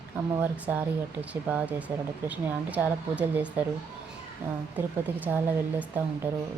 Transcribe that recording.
అమ్మవారికి సారీ కట్టించి బాగా చేస్తారు డెకరేషన్. అంటే చాలా పూజలు చేస్తారు. తిరుపతికి చాలా వెళ్ళొస్తూ ఉంటారు.